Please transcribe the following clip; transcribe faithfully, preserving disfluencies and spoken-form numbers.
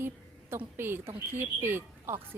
ตรงปีกตรงคีบปีกออกสี